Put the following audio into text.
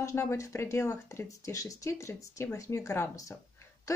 Должна быть в пределах 36-38 градусов. То